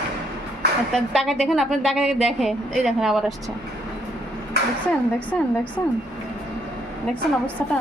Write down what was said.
তাকে দেখেন, আপনি তাকে দেখে, এই দেখেন আবার আসছে। দেখছেন দেখছেন দেখছেন দেখছেন অবস্থাটা?